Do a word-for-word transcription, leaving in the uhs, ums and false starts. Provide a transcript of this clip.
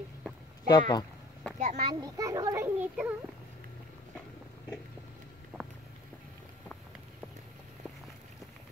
Siapa? Gak mandikan orang itu.